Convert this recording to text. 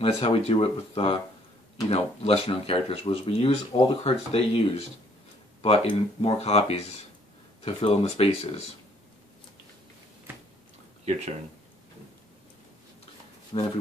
And that's how we do it with, you know, lesser known characters, was we use all the cards they used, but in more copies to fill in the spaces. Your turn. And then if we